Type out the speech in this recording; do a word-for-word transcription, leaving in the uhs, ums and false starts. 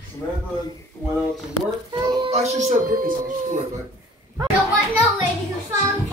Samantha went out to work. Oh, I should said Brittany's house. She'll be right back. No, what? No, lady who saw.